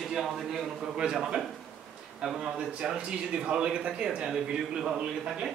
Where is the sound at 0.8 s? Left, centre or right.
Centre.